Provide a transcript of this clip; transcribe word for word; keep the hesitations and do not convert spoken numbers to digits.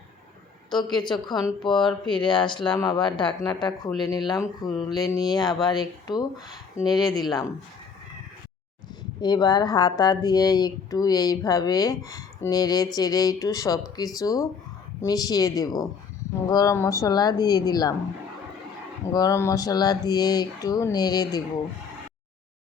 তো কিছুক্ষণ পর ফিরে আসলাম, আবার ঢাকনাটা খুলে নিলাম। খুলে নিয়ে আবার একটু নেড়ে দিলাম। এবার হাতা দিয়ে একটু এইভাবে নেড়ে চেড়ে একটু সব কিছু মিশিয়ে দেব। গরম মশলা দিয়ে দিলাম। গরম মশলা দিয়ে একটু নেড়ে দেব।